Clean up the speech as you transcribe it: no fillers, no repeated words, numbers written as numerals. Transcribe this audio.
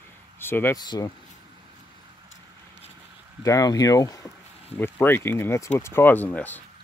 So that's downhill with braking, and that's what's causing this.